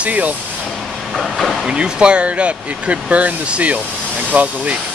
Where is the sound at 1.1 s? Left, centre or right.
Centre.